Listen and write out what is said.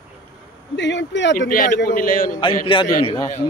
Hindi, yung empleyado nila. Empleyado po nila yun. Ah, empleyado nila.